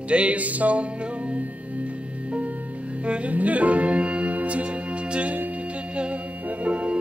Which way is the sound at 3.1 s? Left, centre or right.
Right.